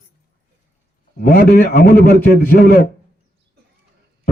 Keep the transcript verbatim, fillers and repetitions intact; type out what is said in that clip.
వాటిని అమలు పరిచే దిశలో.